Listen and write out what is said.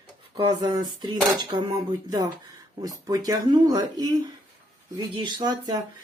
Вказана стрілочка, мабуть, да, ось потягнула і відійшла ця.